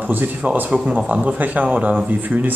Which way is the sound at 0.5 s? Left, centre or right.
Right.